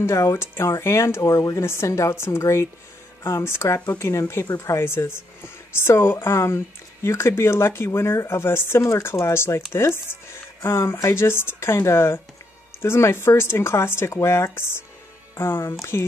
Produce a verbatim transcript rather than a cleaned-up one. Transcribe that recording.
Out or and or we're going to send out some great um, scrapbooking and paper prizes. So um, you could be a lucky winner of a similar collage like this. Um, I just kind of, this is my first encaustic wax um, piece.